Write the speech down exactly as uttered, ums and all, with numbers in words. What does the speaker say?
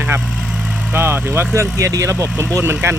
นะครับ ก็ถือว่าเครื่องเกียร์ดีระบบสมบูรณ์เหมือนกัน